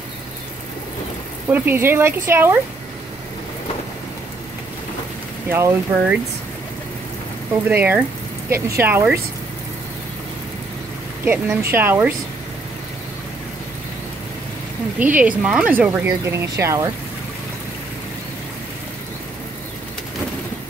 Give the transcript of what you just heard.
Would a PJ like a shower? See all those birds over there getting showers. Getting them showers. And PJ's mom is over here getting a shower.